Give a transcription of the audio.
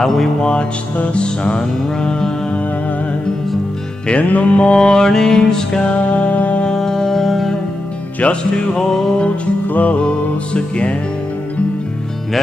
We watch the sunrise in the morning sky, just to hold you close again.